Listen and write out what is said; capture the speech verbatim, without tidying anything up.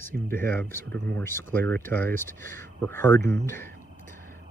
Seem to have sort of more sclerotized or hardened.